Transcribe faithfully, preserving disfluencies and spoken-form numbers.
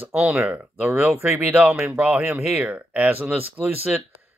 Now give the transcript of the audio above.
Owner, the real Creepy Dollman, brought him here as an exclusive.